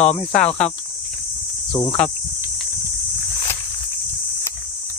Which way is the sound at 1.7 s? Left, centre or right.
Centre.